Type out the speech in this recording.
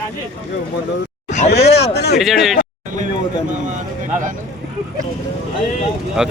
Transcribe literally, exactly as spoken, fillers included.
ఇటు చూడు, ఇటు.